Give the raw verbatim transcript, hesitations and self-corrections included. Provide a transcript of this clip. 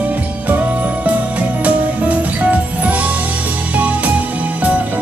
(no speech)